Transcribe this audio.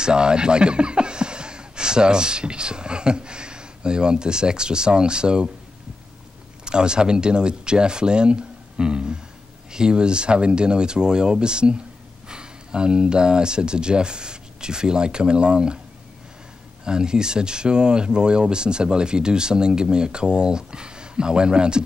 Side, like a... So they want this extra song. So I was having dinner with Jeff Lynne. He was having dinner with Roy Orbison. And I said to Jeff, "Do you feel like coming along?" And he said, "Sure." Roy Orbison said, "Well, if you do something, give me a call." I went round to